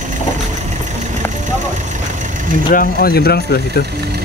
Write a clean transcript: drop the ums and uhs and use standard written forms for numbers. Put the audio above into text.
Nyebrang, oh nyebrang sebelah situ.